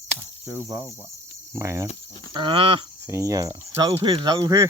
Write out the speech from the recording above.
ကျူပါကွာ။ မိုင်နော်။ စင်ရ။ ဇာဦးဖေး ဇာဦးဖေး။